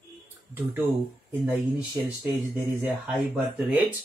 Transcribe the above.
Due to in the initial stage there is a high birth rate.